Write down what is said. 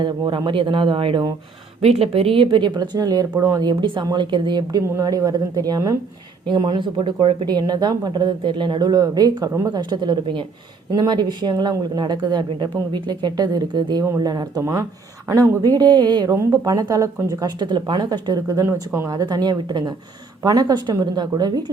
போகிற மாதிரி எதனாவது ஆகிடும். வீட்டில் பெரிய பெரிய பிரச்சனைகள் ஏற்படும். அது எப்படி சமாளிக்கிறது, எப்படி முன்னாடி வர்றதுன்னு தெரியாமல் நீங்கள் மனசு போட்டு குழப்பிட்டு என்ன தான் பண்ணுறதுன்னு தெரியல, நடுவில் அப்படியே ரொம்ப கஷ்டத்தில் இருப்பீங்க. இந்த மாதிரி விஷயங்கள்லாம் உங்களுக்கு நடக்குது அப்படின்றப்ப உங்கள் வீட்டில் கெட்டது இருக்குது, தெய்வம் இல்லைன்னு அர்த்தமா? ஆனால் உங்கள் வீடே ரொம்ப பணத்தால் கொஞ்சம் கஷ்டத்தில், பண கஷ்டம் இருக்குதுன்னு வச்சுக்கோங்க, அதை தனியாக விட்டுடுங்க. பண கஷ்டம் இருந்தால் கூட வீட்டில்.